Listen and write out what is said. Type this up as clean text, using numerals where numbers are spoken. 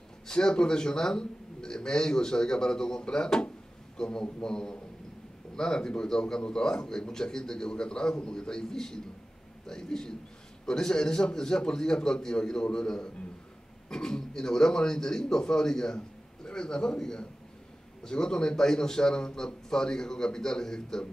Sea profesional, médico, sabe qué aparato comprar, como nada, tipo que está buscando trabajo, que hay mucha gente que busca trabajo porque está difícil, está difícil. Pero en esas políticas proactivas, quiero volver a... Inauguramos en el interín dos fábricas, tremenda fábrica. ¿Hace cuánto en el país no se arman una fábrica con capitales externos?